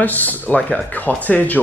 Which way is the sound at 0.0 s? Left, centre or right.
Left.